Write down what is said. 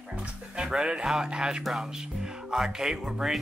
Shredded hash browns. Kate will bring